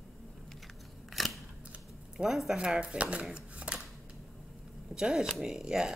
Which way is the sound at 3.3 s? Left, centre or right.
Centre.